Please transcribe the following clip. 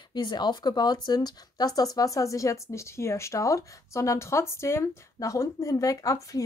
wie sie aufgebaut sind, dass das Wasser sich jetzt nicht hier staut, sondern trotzdem nach unten hinweg abfließt.